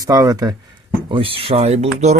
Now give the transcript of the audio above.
Ставите ось шайбу здорову.